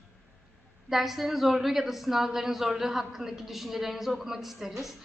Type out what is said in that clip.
Derslerin zorluğu ya da sınavların zorluğu hakkındaki düşüncelerinizi okumak isteriz.